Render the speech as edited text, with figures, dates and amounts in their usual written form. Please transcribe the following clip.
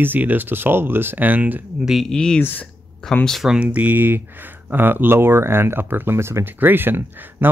Easy it is to solve this, and the ease comes from the lower and upper limits of integration. Now,